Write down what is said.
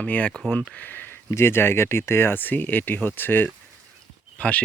আমি এখন যে জায়গাটিতে আছি এটি হচ্ছে ফাঁসি।